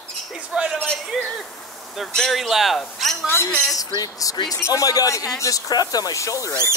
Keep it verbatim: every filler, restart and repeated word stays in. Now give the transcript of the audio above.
He's right on my ear. They're very loud. I love this. Screech, screech. Oh my god, he just crapped on my shoulder right